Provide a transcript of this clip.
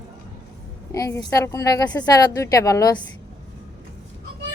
এই যে চাল কুমড়া গাছে চারা দুইটা ভালো আছে।